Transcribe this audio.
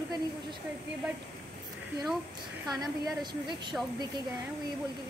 करने की कोशिश करती है, but you know खाना भैया रश्मि को एक शौक दे के गए हैं। वो ये बोल के।